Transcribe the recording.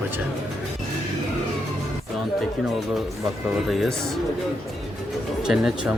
Şu an Tekinoğlu baklavadayız. Cennet Çam.